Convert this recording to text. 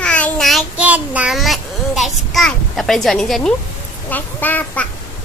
I like it in the sky. তারপরে Johnny Johnny. Like Papa.